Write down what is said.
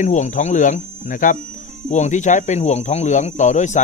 ห่วงทองเหลืองนะครับห่วงที่ใช้เป็นห่วงทองเหลืองต่อด้วยสาย